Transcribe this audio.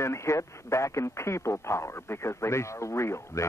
Hits back in People Power because they are real. They